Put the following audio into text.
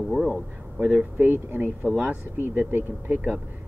World, or their faith in a philosophy that they can pick up.